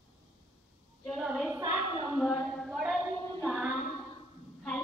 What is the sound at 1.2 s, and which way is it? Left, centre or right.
Child singing, centre.